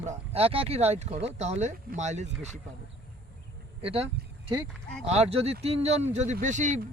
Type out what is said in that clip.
একাকী রাইড করো তাহলে মাইলেজ বেশি পাবে, এটা ঠিক। আর যদি তিনজন যদি বেশি।